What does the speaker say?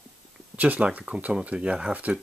Just like the Comptometer, you have to